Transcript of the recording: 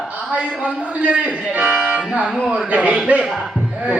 1000 வந்தாலும் சரி, என்ன அனுபவம் இருக்கா? இல்லையா?